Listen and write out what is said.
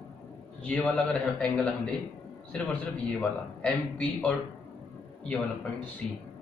ये वाला अगर एंगल हम ले, सिर्फ और सिर्फ ये वाला MP और ये वाला पॉइंट C।